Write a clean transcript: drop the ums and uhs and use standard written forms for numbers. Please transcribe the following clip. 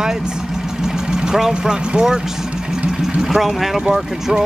Lights, chrome front forks, chrome handlebar control.